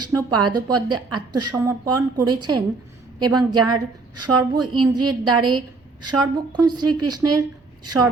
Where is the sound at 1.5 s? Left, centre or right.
Centre.